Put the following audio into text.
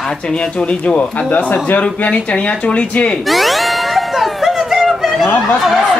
આ ચણિયા ચોળી જુઓ, આ 10,000 રૂપિયાની ચણિયા ચોળી છે. હા, બસ.